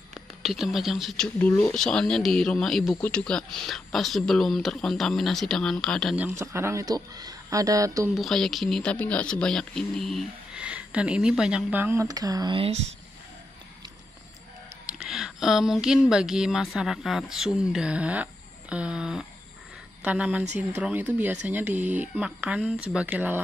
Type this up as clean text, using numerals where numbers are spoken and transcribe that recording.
Di tempat yang sejuk dulu, soalnya di rumah ibuku juga pas sebelum terkontaminasi dengan keadaan yang sekarang itu ada tumbuh kayak gini, tapi nggak sebanyak ini. Dan ini banyak banget guys. Mungkin bagi masyarakat Sunda, tanaman sintrong itu biasanya dimakan sebagai lalapan.